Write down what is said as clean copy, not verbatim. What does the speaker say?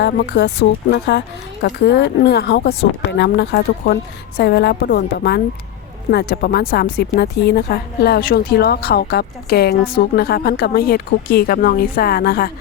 มะเขือสุกนะคะ ก็คือเนื้อเฮาก็สุกไปนำนะคะ ทุกคนใช้เวลาบ่โดนประมาณ น่าจะประมาณ 30 นาทีนะคะ แล้วช่วงที่รอข้าวกับแกงสุกนะคะ พันกับมาเฮ็ดคุกกี้กับน้องอิสานะคะ